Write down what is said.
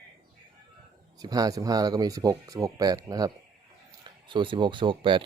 15 15 แล้วก็มี 16 16 8 นะครับ สูตร 16 16 8